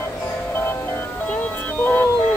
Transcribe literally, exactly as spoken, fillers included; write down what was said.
That's cool.